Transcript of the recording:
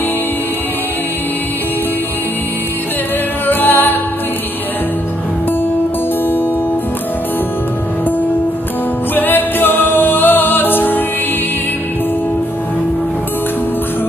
There at the end, when your dream come.